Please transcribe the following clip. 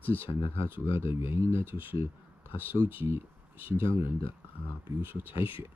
制裁呢，它主要的原因呢，就是它收集新疆人的比如说采血。